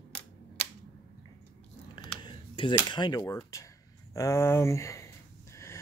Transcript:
Because it kind of worked.